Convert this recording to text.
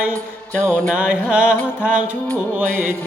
เจ้านายหาทางช่วยท